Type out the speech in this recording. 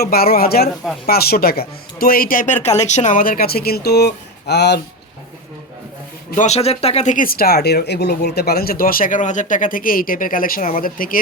12,500 টাকা। তো এই টাইপের কালেকশন আমাদের কাছে কিন্তু 10,000 টাকা থেকে স্টার্ট, এগুলো বলতে পারেন যে 10-11 হাজার টাকা থেকে এই টাইপের কালেকশন আমাদের থেকে।